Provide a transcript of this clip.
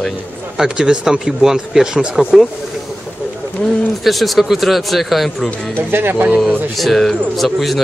Fajnie. A gdzie wystąpił błąd w pierwszym skoku? W pierwszym skoku trochę przejechałem próg i było odbicie za późno.